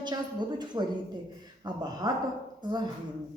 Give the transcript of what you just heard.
Час будуть хворіти, а багато загинуть.